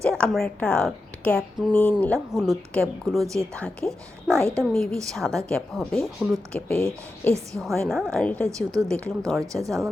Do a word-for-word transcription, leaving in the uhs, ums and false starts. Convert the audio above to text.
যে আমরা একটা ক্যাপ নিয়ে নিলাম, হলুদ ক্যাপগুলো যে থাকে না, এটা মেবি সাদা ক্যাপ হবে, হলুদ ক্যাপে এসি হয় না। আর এটা যেহেতু দেখলাম দরজা জানলা।